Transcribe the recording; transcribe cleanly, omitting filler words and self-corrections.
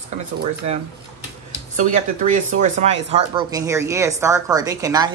Coming towards them. So we got the Three of Swords. Somebody is heartbroken here. Yeah, star card. They cannot